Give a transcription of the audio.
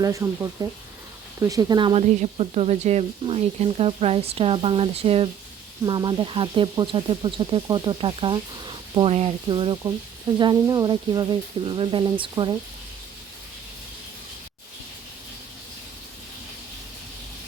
সম্পর্কে। তো সেখানে আমাদের হিসাব করতে হবে যে এখানকার প্রাইসটা বাংলাদেশে আমাদের হাতে পৌঁছাতে পৌঁছাতে কত টাকা পড়ে আর কি, ওরকম। তো জানি না ওরা কীভাবে কীভাবে ব্যালেন্স করে।